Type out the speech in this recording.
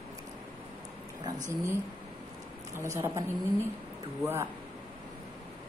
Orang sini kalau sarapan ini nih dua.